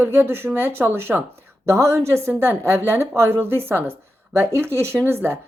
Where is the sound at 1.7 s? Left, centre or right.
Right.